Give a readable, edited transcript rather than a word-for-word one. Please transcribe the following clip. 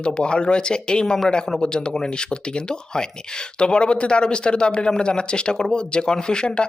বহাল রয়েছে। এই মামলার এখনো পর্যন্ত কোনো নিষ্পত্তি কিন্তু হয়নি। তো পরবর্তীতে আরও বিস্তারিত আপডেট আমরা জানার চেষ্টা করব। যে কনফিউশনটা